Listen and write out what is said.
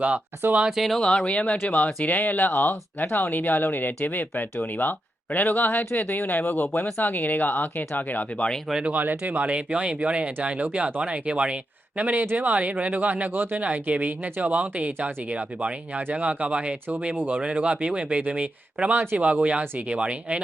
ကအဆိုပါအချိန်တုန်းက Real Madrid မှာဇီဒန်ရဲ့လက်အောက်လက်ထောက်နည်းပြလုပ်နေတဲ့ David Bettoni ပါ။ရိုနယ်ဒိုကဟက်ထရစ်သွင်းယူနိုင်ဖို့ကိုပွဲမစခင်ကတည်းကအားခင်းထားခဲ့တာဖြစ်ပါတယ်။ရိုနယ်ဒိုကလက်တွေ့မှာလည်းပြောရင်ပြောတဲ့အတိုင်းလုပ်ပြသွားနိုင်ခဲ့ပါတယ်။2မိနစ်အတွင်းမှာရိုနယ်ဒိုက2ဂိုးသွင်းနိုင်ခဲ့ပြီးနှစ်ကျော့ပေါင်းသရေကျစေခဲ့တာဖြစ်ပါတယ်။ညာခြမ်းကကာဗာဟဲချိုးပေးမှုကိုရိုနယ်ဒိုကပြေးဝင်ပိတ်သွင်းပြီးပထမခြေပွားကိုရစေခဲ့ပါတယ်။အဲ